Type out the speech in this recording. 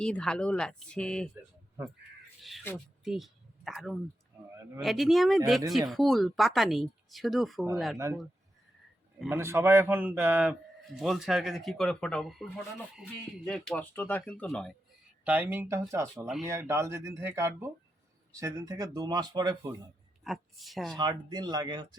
কি ভালো লাগছে, সত্যি দারুণ। অ্যাডিনিয়ামে দেখছি ফুল, পাতা নেই, শুধু ফুল আর ফুল। মানে সবাই এখন বলছে আর কি যে কি করে ফোটাবো। ফুল ফোটানো খুবই যে কষ্ট তা কিন্তু নয়, টাইমিংটা হচ্ছে আসল। আমি এক ডাল যেদিন থেকে কাটবো সেদিন থেকে 2 মাস পরে ফুল হবে। আচ্ছা, 60 দিন লাগে হচ্ছে।